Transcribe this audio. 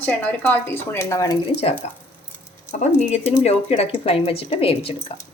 എണ്ണ, ഒരു 1/4 ടീസ്പൂൺ എണ്ണ വേണമെങ്കിലും ചേർക്കാം. അപ്പോൾ മീഡിയത്തിനും ലോക്കും ഇടയ്ക്ക് ഫ്ലെയിം വെച്ചിട്ട് വേവിച്ചെടുക്കാം.